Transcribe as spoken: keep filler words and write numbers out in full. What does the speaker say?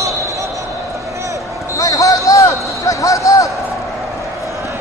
Strike hard left! Strike hard left!